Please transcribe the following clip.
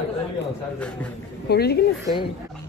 What are you gonna say?